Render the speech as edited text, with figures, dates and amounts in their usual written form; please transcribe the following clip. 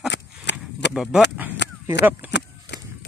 Bababa. Hirap.